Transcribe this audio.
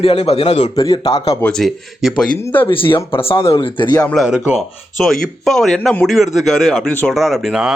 மீடியாலையும் பார்த்தீங்கன்னா இது ஒரு பெரிய டாக்காக போச்சு. இப்போ இந்த விஷயம் பிரசாந்த் அவர்களுக்கு தெரியாமல இருக்கும். ஸோ இப்போ அவர் என்ன முடிவு எடுத்திருக்காரு அப்படின்னு சொல்கிறார் அப்படின்னா,